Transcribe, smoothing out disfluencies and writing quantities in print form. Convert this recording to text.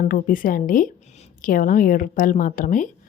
రూపీసే అండి, కేవలం 7 రూపాయలు మాత్రమే.